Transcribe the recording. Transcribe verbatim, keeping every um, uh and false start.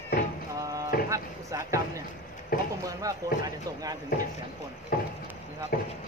เอ่อภาคอุตสาหกรรมเนี่ยเขาประเมินว่าคนอาจจะตกงานถึง เจ็ดแสน คน นะครับ